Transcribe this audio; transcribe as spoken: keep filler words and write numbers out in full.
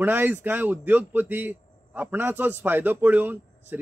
पूण आयज कांय उद्योगपती आपणाचोच फायदो पळोवन.